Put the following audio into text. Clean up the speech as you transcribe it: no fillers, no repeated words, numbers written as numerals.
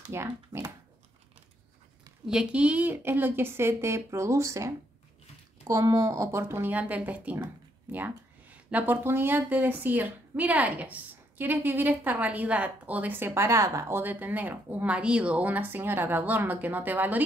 ¿Ya? Mira. Y aquí es lo que se te produce como oportunidad del destino, ¿ya? La oportunidad de decir, mira Aries, ¿quieres vivir esta realidad o de separada o de tener un marido o una señora de adorno que no te valoriza?